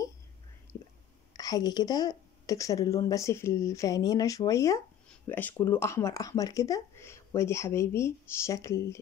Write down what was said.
حاجة كده تكسر اللون بس في عينينا شوية، ميبقاش كله أحمر أحمر كده. وادي حبايبي شكل.